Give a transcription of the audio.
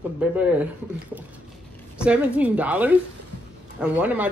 Baby, $17? And one of my